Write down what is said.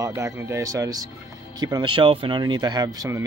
Back in the day, so I just keep it on the shelf, and underneath I have some of the